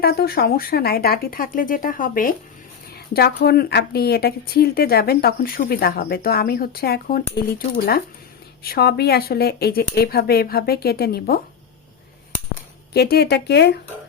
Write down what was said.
তা তো সমস্যা নাই, ডাঁটি থাকলে যেটা হবে যখন আপনি এটাকে ছিলতে যাবেন তখন সুবিধা হবে। তো আমি হচ্ছে এখন এই লিচুগুলা সবই আসলে এই যে এভাবে এভাবে কেটে নিব। কেটে এটাকে